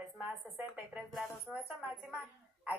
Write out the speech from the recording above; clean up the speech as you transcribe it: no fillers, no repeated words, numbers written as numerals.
Más 63 grados nuestra máxima.